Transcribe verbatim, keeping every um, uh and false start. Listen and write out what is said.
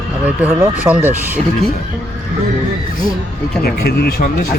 আর এটা হলো সন্দেশ। এটা কি? খেজুরি সন্দেশ।